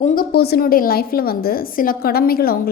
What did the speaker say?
உங்கள் பர்சனுடைய லைஃப்பில் வந்து சில கடமைகள் அவங்க.